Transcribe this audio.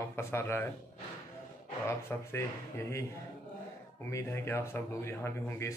पसार रहा है। तो आप सबसे यही उम्मीद है कि आप सब लोग जहाँ भी होंगे।